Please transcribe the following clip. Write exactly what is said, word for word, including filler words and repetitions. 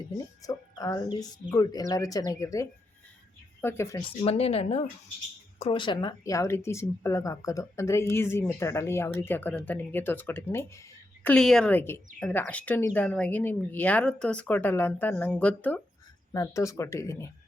So all is good, ಎಲ್ಲರೂ ಚೆನ್ನಾಗಿರ್ರಿ. Okay friends, ಮೊನ್ನೆ ನಾನು ಕ್ರೋಶನ ಯಾವ ರೀತಿ ಸಿಂಪಲಾಗಿ ಹಾಕೋದು, ಅಂದರೆ ಈಸಿ ಮೆಥಡಲ್ಲಿ ಯಾವ ರೀತಿ ಹಾಕೋದು ಅಂತ ನಿಮಗೆ ತೋರಿಸ್ಕೊಟ್ಟಿದ್ದೀನಿ ಕ್ಲಿಯರಾಗಿ. ಅಂದರೆ ಅಷ್ಟು ನಿಧಾನವಾಗಿ ನಿಮ್ಗೆ ಯಾರೂ ತೋರಿಸ್ಕೊಟ್ಟಲ್ಲ ಅಂತ ನಂಗೆ ಗೊತ್ತು, ನಾನು ತೋರಿಸ್ಕೊಟ್ಟಿದ್ದೀನಿ.